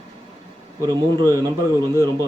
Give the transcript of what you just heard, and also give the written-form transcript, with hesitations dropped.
ஒரு 3 நண்பர்கள் வந்து ரொம்ப